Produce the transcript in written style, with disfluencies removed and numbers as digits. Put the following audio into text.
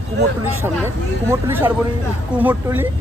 কুমোরটুলির সামনে, কুমোরটুলি সার্বজনীন, কুমোরটুলি।